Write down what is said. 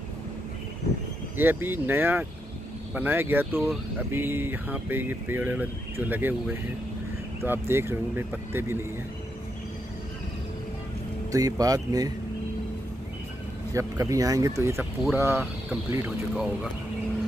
ये अभी नया बनाया गया, तो अभी यहाँ पे ये पेड़ जो लगे हुए हैं तो आप देख रहे होंगे पत्ते भी नहीं हैं। तो ये बाद में जब कभी आएंगे तो ये सब पूरा कंप्लीट हो चुका होगा।